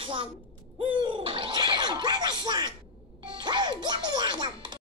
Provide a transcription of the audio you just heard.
Hey, what was that? Hey, get me at him!